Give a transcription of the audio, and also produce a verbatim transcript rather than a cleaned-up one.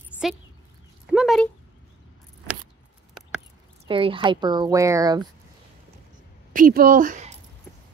Sit. Come on, buddy. It's very hyper aware of people.